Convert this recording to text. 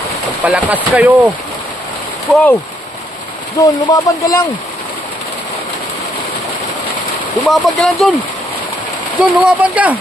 Magpalakas kayo. Wow! John, lumaban ka lang. Lumaban ka lang, John. John, lumaban ka.